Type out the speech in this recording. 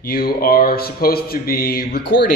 You are supposed to be recording.